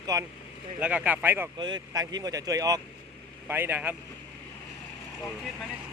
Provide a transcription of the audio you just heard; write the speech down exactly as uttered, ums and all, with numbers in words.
ก่อน แล้วก็กลับไฟก็คือทางทีมก็จะช่วยออก ไปนะครับ ลองคิดมาเนี่ย